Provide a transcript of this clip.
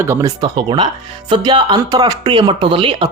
ಗಮನಿಸ್ತಾ ಹೋಗೋಣ. ಸದ್ಯ ಅಂತಾರಾಷ್ಟ್ರೀಯ ಮಟ್ಟದಲ್ಲಿ.